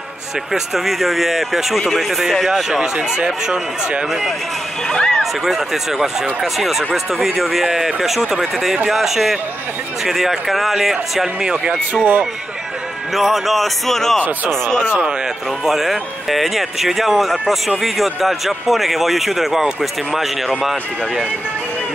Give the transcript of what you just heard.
Se questo video vi è piaciuto mettete mi piace, visto Inception insieme. Se questo, attenzione, qua c'è un casino. Se questo video vi è piaciuto mettete mi piace, iscrivetevi al canale, sia al mio che al suo. No, no, al suo no. Al suo no, niente, non vuole. Niente, ci vediamo al prossimo video dal Giappone, che voglio chiudere qua con questa immagine romantica, vieni.